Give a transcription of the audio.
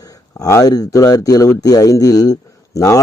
1975இல்.